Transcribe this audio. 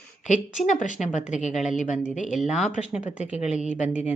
ಹೆಚ್ಚಿನ ಪ್ರಶ್ನೆ ಪತ್ರಿಕೆಗಳಲ್ಲಿ ಬಂದಿದೆ, ಎಲ್ಲ ಪ್ರಶ್ನೆ ಪತ್ರಿಕೆಗಳಲ್ಲಿ ಬಂದಿದೆ.